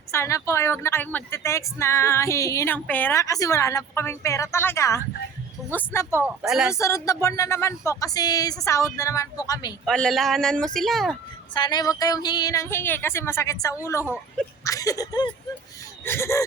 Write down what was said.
Sana po ay wag na kayong magte-text na hingi ng pera kasi wala na po kaming pera talaga. Ubus na po. Sa susunod na buwan na naman po kasi sasahod na naman po kami. Palalahanan mo sila. Sana ay wag kayong hingi ng hingi kasi masakit sa ulo ho.